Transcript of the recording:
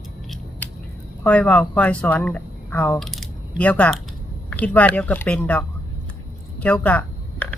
ค่อยเว้าค่อยสอนเอา เดี๋ยวก็คิดว่าเดี๋ยวก็เป็นดอก เดี๋ยวก็